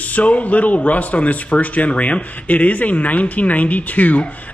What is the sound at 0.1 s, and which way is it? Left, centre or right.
Speech, left.